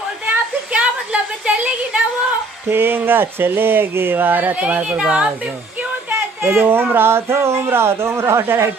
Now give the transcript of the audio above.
बोलते हैं आपसे क्या मतलब है, चलेगी ना वो? ठीक है, चलेगी। भारत तुम्हारे पर बात है। क्यों कहते ये जो ओम रावत है, ओम रावत डायरेक्ट।